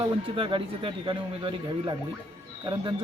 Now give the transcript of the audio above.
वंचित आघाडीची त्या ठिकाणी उमेदवारी घ्यावी लागली, कारण त्यांचं.